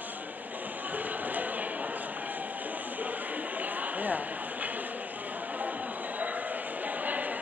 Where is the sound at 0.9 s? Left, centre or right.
Right.